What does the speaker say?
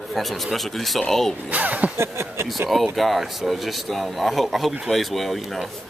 Perform something special because he's so old. You know? He's an old guy. So just I hope he plays well. You know.